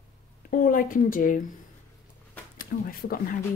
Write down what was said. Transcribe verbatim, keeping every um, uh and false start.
All I can do, oh, I've forgotten how to